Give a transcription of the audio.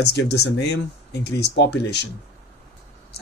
Let's give this a name, increase population.